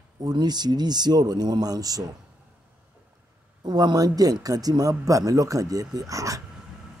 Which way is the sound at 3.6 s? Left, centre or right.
Right.